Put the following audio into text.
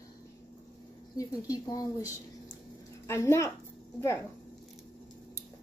You can keep on wishing. I'm not, bro.